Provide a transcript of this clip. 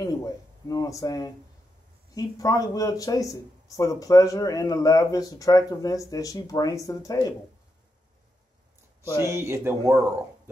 Anyway, you know what I'm saying? He probably will chase it for the pleasure and the lavish attractiveness that she brings to the table. But she is the world.